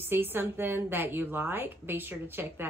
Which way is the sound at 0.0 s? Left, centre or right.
Right.